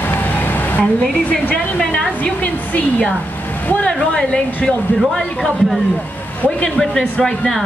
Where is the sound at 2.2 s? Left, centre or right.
Left.